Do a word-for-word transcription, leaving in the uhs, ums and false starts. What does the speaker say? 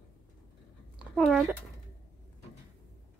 Come on, rabbit.